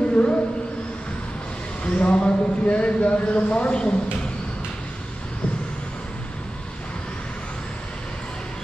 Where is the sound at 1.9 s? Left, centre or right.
Left.